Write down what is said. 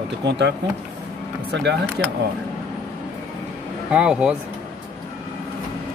Tem que contar com essa garra aqui, ó. Ah, o rosa.